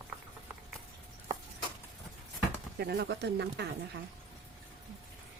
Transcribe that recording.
จากนั้นเราก็เติมน้ำเปล่านะคะ